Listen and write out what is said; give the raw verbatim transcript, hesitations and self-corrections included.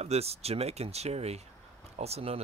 This Jamaican cherry, also known